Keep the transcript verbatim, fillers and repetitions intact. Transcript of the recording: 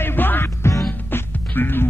What?